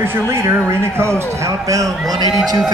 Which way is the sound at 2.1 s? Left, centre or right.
Right.